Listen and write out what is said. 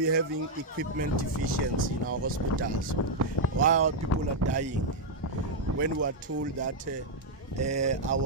Having equipment deficiency in our hospitals while people are dying, when we are told that our